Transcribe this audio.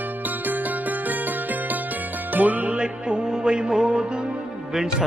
முல்லை பூவை மோதும் வெண்.